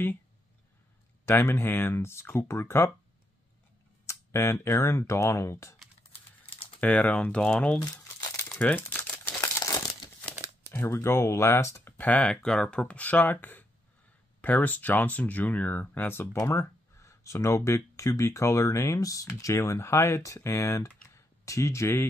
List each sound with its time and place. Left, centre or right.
1.2 s speech: left
4.0 s speech: left
6.8 s speech: left
9.4 s crumpling: left
10.7 s speech: left
12.0 s speech: centre
16.4 s speech: left
19.4 s speech: left